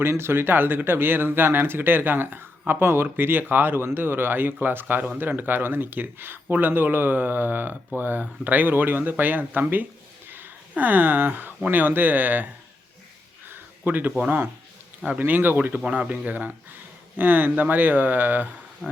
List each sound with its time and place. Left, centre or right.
0.0 s speech: right
13.5 s a sound: right
14.3 s speech: right
18.8 s speech: centre